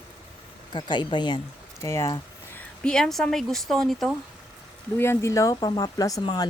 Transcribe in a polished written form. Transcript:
Kakaiba yan. Kaya, PM sa may gusto nito. Luyang dilaw, pamapla sa mga